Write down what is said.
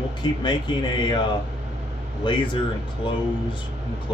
We'll keep making a laser enclosure.